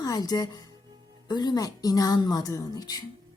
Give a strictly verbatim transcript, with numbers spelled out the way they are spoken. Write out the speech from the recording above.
Halde ölüme inanmadığın için.